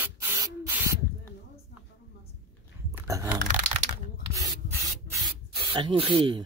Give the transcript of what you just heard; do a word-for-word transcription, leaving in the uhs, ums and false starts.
Ah. A re nkgele.